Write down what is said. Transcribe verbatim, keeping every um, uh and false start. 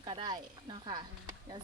ก็ได้เนาะค่ะเดี๋ยว